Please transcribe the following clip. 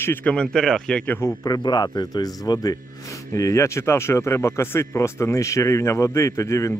Пишіть в коментарях, як його прибрати, тобто з води. І я читав, що його треба косити просто нижче рівня води, і тоді він.